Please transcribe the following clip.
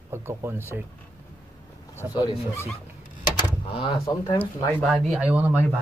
Pagko-concert. Sa Sorry, sorry. Music. Ah, sometimes my body, I wanna my body.